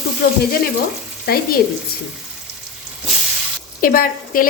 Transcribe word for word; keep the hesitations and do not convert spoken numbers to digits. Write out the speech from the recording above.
টুকরো ভেজে নেব, তাই দিয়ে দিচ্ছি। এবার তেলে।